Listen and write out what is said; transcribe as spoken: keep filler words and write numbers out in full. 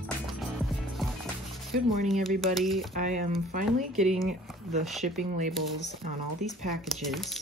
Good morning, everybody. I am finally getting the shipping labels on all these packages.